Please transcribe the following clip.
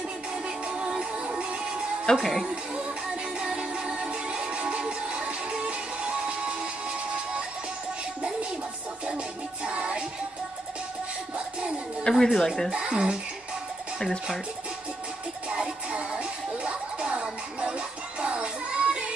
Okay. I really like this. Like this part.